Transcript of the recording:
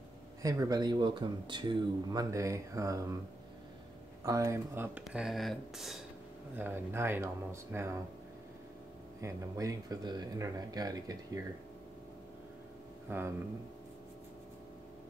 Hey everybody, welcome to Monday. I'm up at 9 almost now, and I'm waiting for the internet guy to get here.